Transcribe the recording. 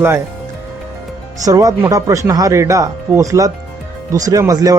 आहे. सर्वात मोठा प्रश्न, हा रेडा पोहोचला दुसऱ्या मजल्यावर.